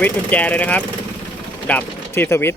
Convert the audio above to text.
วิตช์กุญแจเลยนะครับ ดับที่สวิตช์